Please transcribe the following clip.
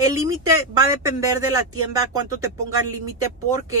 El límite va a depender de la tienda cuánto te pongan límite, porque